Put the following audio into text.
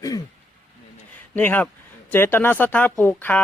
นี่ครับ เจตนาศรัทธาผู้ข้